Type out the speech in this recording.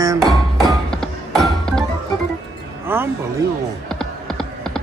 Unbelievable.